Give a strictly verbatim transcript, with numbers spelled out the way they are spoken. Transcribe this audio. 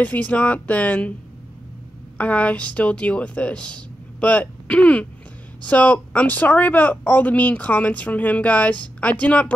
If he's not, then I gotta still deal with this. But, so, I'm sorry about all the mean comments from him, guys. I did not